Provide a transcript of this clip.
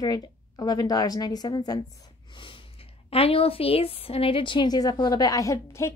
$111.97. Annual fees, and I did change these up a little bit. I had